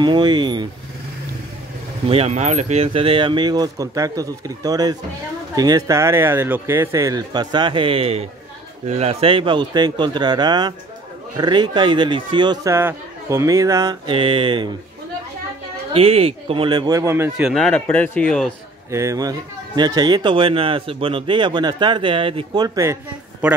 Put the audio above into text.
Muy, muy amable. Fíjense de amigos, contactos, suscriptores, que en esta área de lo que es el pasaje La Ceiba usted encontrará rica y deliciosa comida. Y como les vuelvo a mencionar, a precios. Mi Chayito, buenos días, buenas tardes, disculpe. Por